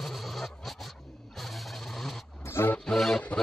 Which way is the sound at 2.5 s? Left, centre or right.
Left.